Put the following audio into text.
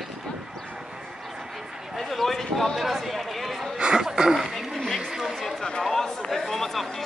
Also Leute, ich glaube nicht, dass ihr ehrlich ist. Ich denke, die wechseln uns jetzt raus und bevor wir uns auf die